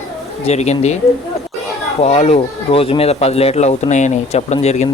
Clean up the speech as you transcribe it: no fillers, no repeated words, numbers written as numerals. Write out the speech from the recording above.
జరిగింది. పాలు రోజు మీద 10 లీటర్లు అవుతున్నాయని చెప్పడం జరిగింది.